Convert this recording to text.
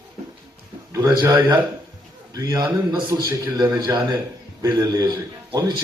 Duracağı yer dünyanın nasıl şekilleneceğini belirleyecek. Onun için